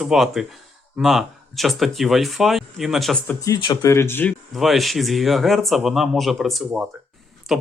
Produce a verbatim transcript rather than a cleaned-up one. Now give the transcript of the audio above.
Працювати на частоті Wi-Fi і на частоті чотири G два і шість гігагерца вона може працювати.